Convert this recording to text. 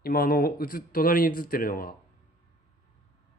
今隣に映ってるのが。